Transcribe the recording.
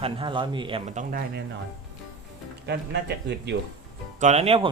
1,500 มิลลิแอมป์มันต้องได้แน่นอน ก็น่าจะอึดอยู่ ก่อนหน้านี้ผม